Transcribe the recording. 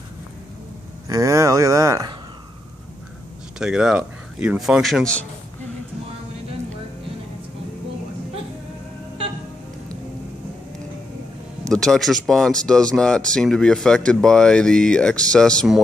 Yeah, look at that. Let's take it out. Even functions. And then tomorrow when it doesn't work, then it's going to work. The touch response does not seem to be affected by the excess moisture.